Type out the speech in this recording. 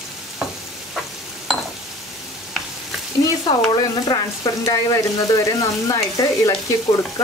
ഇനി ഈ സവോള ഒന്ന് ട്രാൻസ്പെറൻ്റായി വരുന്നത് വരെ നന്നായിട്ട് ഇളക്കി കൊടുക്കുക.